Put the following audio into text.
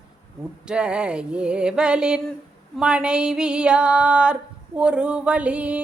உற்ற ஏவலின் மனைவியார் ஒரு வழி.